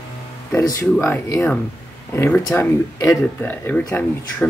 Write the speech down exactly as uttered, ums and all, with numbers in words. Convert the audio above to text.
That is who I am. And every time you edit that, every time you trim